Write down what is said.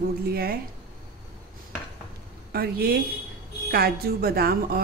गुड़ लिया है और ये काजू, बादाम।